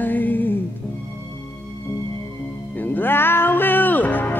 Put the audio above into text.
And I will.